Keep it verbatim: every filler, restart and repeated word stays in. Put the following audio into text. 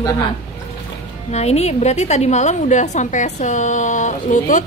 Rumah. Nah, ini berarti tadi malam udah sampai selutut.